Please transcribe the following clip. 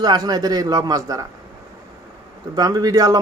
আসে না এদের এই লং মার্চ দ্বারা। তো আমি ভিডিও।